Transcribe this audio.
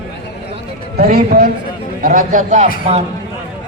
तरी पण राज्याचा अपमान.